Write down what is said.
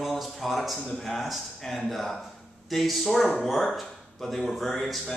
Wellness products in the past, and they sort of worked, but they were very expensive.